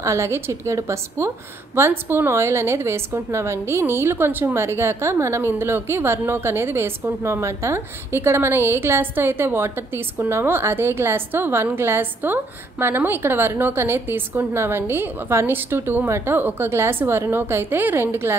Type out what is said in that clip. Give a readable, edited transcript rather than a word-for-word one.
అలాగే చిటికెడు పసుపు, 1 స్పూన్ ఆయిల్ అనేది వేసుకుంటున్నామండి. నీళ్ళు కొంచెం మరిగాక మనం ఇందులోకి వరినూక అనేది వేసుకుంటున్నాం అన్నమాట. ఇక్కడ మనం ఏ గ్లాస్తో అయితే వాటర్ తీసుకున్నామో అదే గ్లాస్తో 1 గ్లాస్తో మనము ఇక్కడ వరినూక అనేది తీసుకుంటున్నామండి. 1:2 మాట. ఒక గ్లాసు వరినూక అయితే 2 గ్లాసులు.